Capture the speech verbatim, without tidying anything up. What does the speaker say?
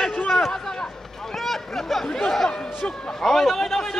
Давай, давай, давай.